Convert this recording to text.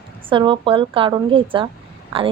सर्व पल्प काढून घ्यायचा आणि.